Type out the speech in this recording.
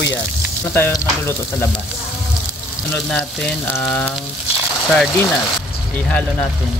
Sibuyas. Na tayo nagluluto sa labas. Sunod natin ang sardinas. Ihalo natin.